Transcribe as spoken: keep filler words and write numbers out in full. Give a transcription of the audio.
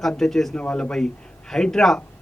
కబ్జా చేసిన వాళ్ళపై హైడ్రా.